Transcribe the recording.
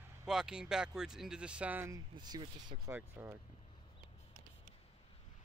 Walking backwards into the sun. Let's see what this looks like so I can.